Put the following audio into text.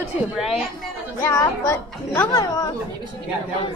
YouTube, right? Yeah, but nobody wants.